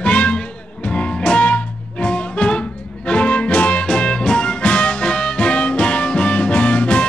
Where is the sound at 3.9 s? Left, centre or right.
Left.